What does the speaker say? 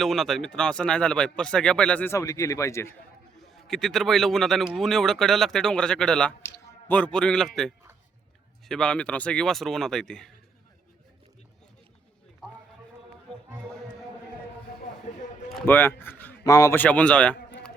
उन्हात आहे मित्रांनो, असं नाही झालं पाहिजे, पण सगळ्या बैलांनी सावली केली पाहिजे. किती तर बैल उन्हात आणि ऊन एवढं कडं लागतंय, डोंगराच्या कडेला भरपूर विंग लागते. हे बघा मित्रांनो, सगळी वासरू उन्हात आहे ती. बघा, मामापाशी आपण जाऊया.